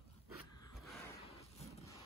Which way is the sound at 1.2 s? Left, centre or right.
Centre.